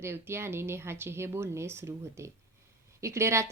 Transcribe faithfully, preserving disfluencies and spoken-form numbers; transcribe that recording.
रेवती आणि नेहाचे हे बोलणे सुरू होते. इकडे रात्री.